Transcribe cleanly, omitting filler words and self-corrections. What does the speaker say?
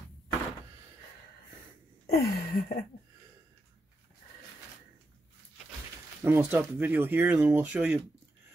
I'm going to stop the video here and then we'll show you.